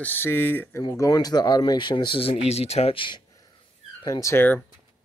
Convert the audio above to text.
To see, and we'll go into the automation. This is an EasyTouch Pentair.